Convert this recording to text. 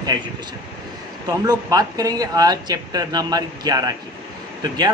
Education. तो हम लोग बात करेंगे आज चैप्टर नंबर 11 की। तो 11।